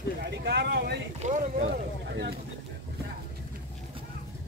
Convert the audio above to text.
ହେଲା।